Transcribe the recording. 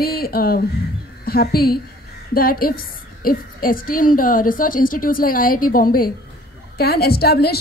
Happy that if esteemed research institutes like IIT Bombay can establish.